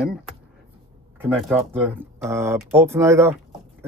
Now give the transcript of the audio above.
Connect up the alternator.